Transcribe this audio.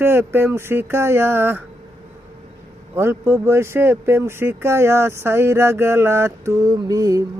প্রেম শিখায়া, অল্প বয়সে প্রেম শিখায়া সাইরা গেলা তুমি।